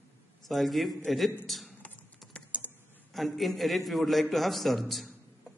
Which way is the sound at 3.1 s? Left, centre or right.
Centre.